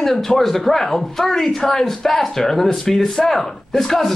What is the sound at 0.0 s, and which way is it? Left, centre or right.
Speech, centre.